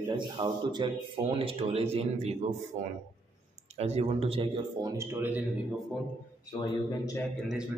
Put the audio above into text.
Guys, how to check phone storage in Vivo phone. As you want to check your phone storage in Vivo phone, so you can check in this video.